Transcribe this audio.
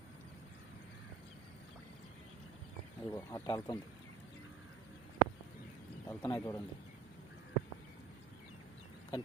అదిగో అట్ట వెళ్తుంది, వెళ్తున్నాయి చూడండి. కానీ.